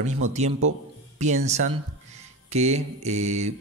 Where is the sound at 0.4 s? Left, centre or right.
Centre.